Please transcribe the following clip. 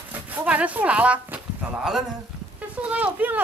我把这树拉了。咋拉了呢？这树都有病了。